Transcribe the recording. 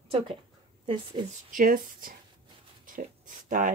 It's okay. This is just textile.